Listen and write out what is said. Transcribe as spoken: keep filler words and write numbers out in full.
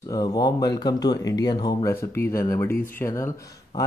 Uh, warm welcome to Indian Home Recipes and Remedies channel.